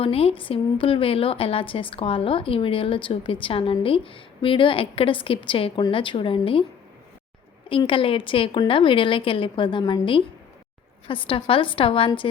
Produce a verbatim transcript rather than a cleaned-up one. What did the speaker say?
Simple వేలో ఎలా చేసుకోవాలో ఈ వీడియోలో చూపించానండి. వీడియో ఎక్కడ స్కిప్ చేయకుండా చూడండి. ఇంకా లేట్ చేయకుండా వీడియోలోకి వెళ్ళిపోదామండి. First of all stove on.